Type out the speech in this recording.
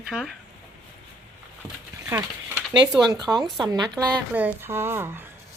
คะ ค่ะ ในส่วนของสำนักแรกเลยค่ะ